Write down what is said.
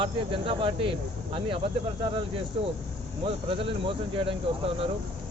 Bharatiya Janata party అన్ని అబద్ధ ప్రచారాలు చేస్తూ ప్రజలను మోసం చేయడానికి వస్తూ ఉన్నారు.